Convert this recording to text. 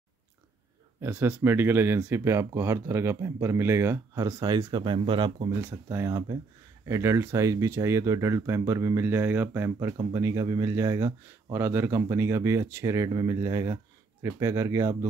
SS medical agency पे आपको हर तरह का पैम्पर मिलेगा, हर साइज़ का पैम्पर आपको मिल सकता है। यहाँ पे एडल्ट साइज़ भी चाहिए तो एडल्ट पैम्पर भी मिल जाएगा, पैम्पर कंपनी का भी मिल जाएगा और अदर कंपनी का भी अच्छे रेट में मिल जाएगा। कृपया करके आप।